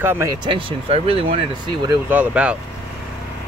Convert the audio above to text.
Caught my attention, so I really wanted to see what it was all about.